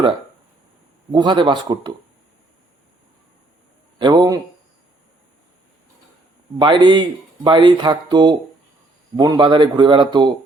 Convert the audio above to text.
গুহাতে বাস করত এবং বাইরেই বাইরেই থাকতো, বন বাদারে ঘুরে বেড়াতো।